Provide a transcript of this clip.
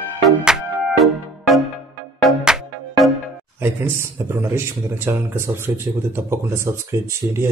Hi friends, నా పేరు నరేష్. మీరు ఛానల్ ఇంకా సబ్స్క్రైబ్ చేయకపోతే తప్పకుండా సబ్స్క్రైబ్ చేయండి.